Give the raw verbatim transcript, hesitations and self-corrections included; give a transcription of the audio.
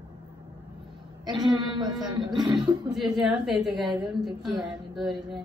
एक सय प्रचार गर्छु। जे जे आउँछ त्यही चाहिँ गाइदिउँ नि त्यो के हामी दोहोरी।